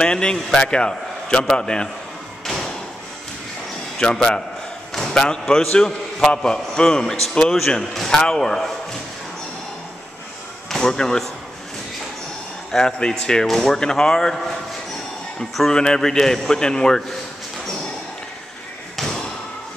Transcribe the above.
Landing, back out. Jump out, Dan. Jump out. Bounce, Bosu, pop up, boom, explosion, power. Working with athletes here. We're working hard, improving every day, putting in work.